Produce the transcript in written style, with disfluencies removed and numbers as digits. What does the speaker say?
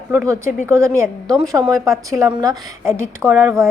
Upload হচ্ছে, because আমি একদম সময় পাচ্ছিলাম না এডিট করার।